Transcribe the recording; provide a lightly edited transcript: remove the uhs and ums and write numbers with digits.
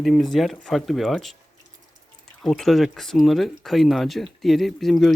Dediğimiz yer farklı bir ağaç. Oturacak kısımları kayın ağacı. Diğeri bizim